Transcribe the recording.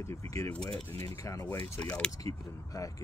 If you get it wet in any kind of way, so you always keep it in the package.